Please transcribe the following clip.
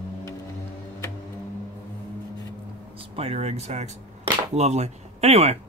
Spider egg sacs. Lovely. Anyway.